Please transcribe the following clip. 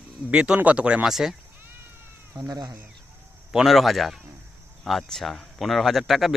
বেতন কত করে মাসে? 15,000। 15,000। আচ্ছা, 15,000 টাকা।